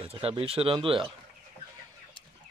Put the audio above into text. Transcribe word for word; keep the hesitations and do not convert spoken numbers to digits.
Acabei tirando ela.